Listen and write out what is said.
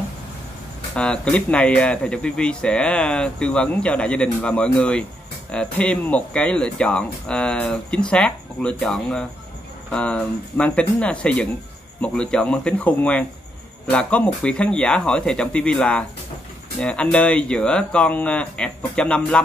Clip này thầy Trọng TV sẽ tư vấn cho đại gia đình và mọi người thêm một cái lựa chọn chính xác, một lựa chọn mang tính xây dựng, một lựa chọn mang tính khôn ngoan. Là có một vị khán giả hỏi thầy Trọng TV là anh ơi, giữa con S155.